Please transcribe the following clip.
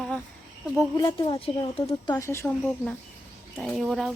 বগুলাতেও আছে, এবার অত দূর তো আসা সম্ভব না, তাই ওরাও।